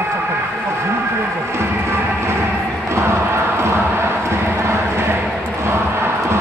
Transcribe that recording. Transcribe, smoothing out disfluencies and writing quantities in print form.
全部左じゃん。